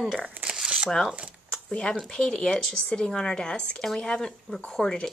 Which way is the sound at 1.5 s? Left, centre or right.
Left.